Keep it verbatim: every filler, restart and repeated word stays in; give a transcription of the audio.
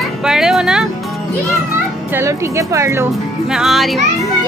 पढ़ रहे हो ना? चलो ठीक है, पढ़ लो, मैं आ रही हूँ।